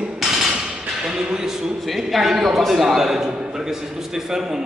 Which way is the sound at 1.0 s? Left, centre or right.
Centre.